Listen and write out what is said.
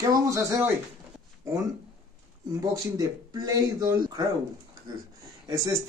¿Qué vamos a hacer hoy? Un unboxing de Play-Doh Crew. Es este.